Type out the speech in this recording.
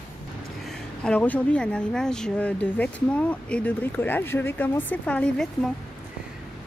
Alors aujourd'hui, un arrivage de vêtements et de bricolage. Je vais commencer par les vêtements.